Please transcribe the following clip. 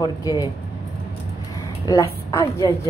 Porque las... Ay, ay,